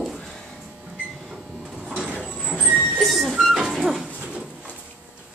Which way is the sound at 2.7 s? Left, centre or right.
Centre.